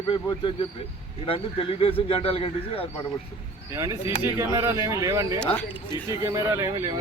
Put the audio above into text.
అయిపోవచ్చు అని చెప్పి ఇక్కడ అన్ని తెలుగుదేశం జెండాలు కట్టేసి అది పడగొడుతుంది. ఏమండి, సీసీ కెమెరాలు ఏమి లేవండి? సీసీ కెమెరాలు ఏమి లేవండి?